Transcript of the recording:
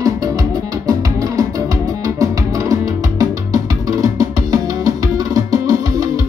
(no speech)